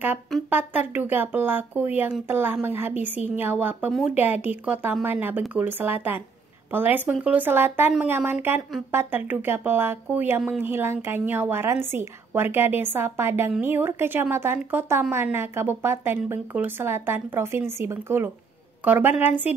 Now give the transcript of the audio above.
Empat terduga pelaku yang telah menghabisi nyawa pemuda di Kota Mana, Bengkulu Selatan. Polres Bengkulu Selatan mengamankan empat terduga pelaku yang menghilangkan nyawa Ransi, warga desa Padang Niur, Kecamatan Kota Mana, Kabupaten Bengkulu Selatan, Provinsi Bengkulu. Korban Ransi.